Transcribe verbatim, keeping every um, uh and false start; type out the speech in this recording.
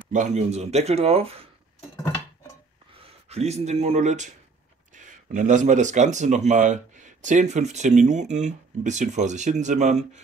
Machen wir unseren Deckel drauf, schließen den Monolith und dann lassen wir das Ganze nochmal zehn, fünfzehn Minuten ein bisschen vor sich hin simmern.